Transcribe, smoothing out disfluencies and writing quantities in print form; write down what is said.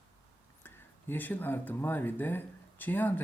Yeşil artı mavi de çiyan.